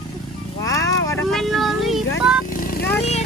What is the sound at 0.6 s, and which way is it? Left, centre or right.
Speech, centre.